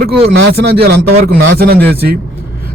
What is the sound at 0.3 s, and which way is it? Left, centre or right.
Speech, right.